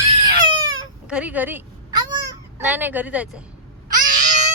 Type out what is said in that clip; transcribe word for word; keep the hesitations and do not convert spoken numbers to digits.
घरी घरी. नाही नाही, घरी जायचंय.